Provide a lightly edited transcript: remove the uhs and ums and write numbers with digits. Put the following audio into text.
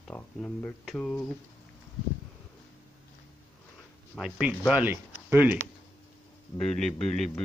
Dog number 2. My big belly, belly, belly, belly, belly.